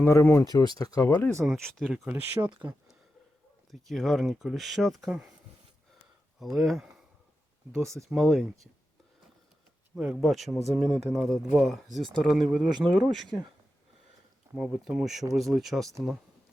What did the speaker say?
На ремонті ось така валіза на 4 коліщатка. Такі гарні коліщатка, але досить маленькі. Ну, як бачимо, замінити треба два зі сторони видвижної ручки. Мабуть, тому що везли часто на